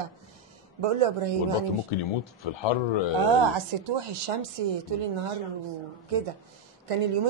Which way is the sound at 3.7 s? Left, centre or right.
Right.